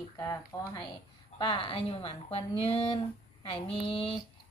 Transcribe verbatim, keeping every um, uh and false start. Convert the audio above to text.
ก็ขอให้ป้าอายุหมันขวัญยืนให้มี